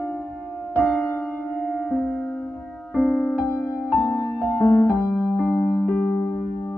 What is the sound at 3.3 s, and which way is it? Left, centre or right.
Music, left.